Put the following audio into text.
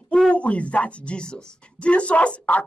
Who is that Jesus? Jesus.